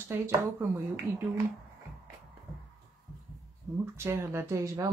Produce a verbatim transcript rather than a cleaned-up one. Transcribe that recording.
Steeds open, moet je ook niet doen. Dan moet ik zeggen dat deze wel.